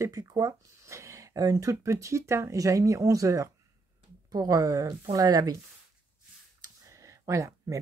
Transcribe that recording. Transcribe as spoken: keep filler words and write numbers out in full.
Sais plus quoi. Euh, une toute petite, hein, et j'avais mis onze heures pour, euh, pour la laver. Voilà. Mais